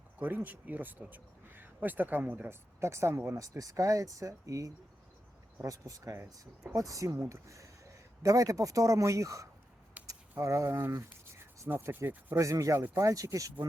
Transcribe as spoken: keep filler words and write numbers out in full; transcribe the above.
Корінчик і росточок. Ось така мудра. Так само вона стискається і розпускається. От сім мудр. Давайте повторимо їх. Знов таки розім'яли пальчики, щоб вони.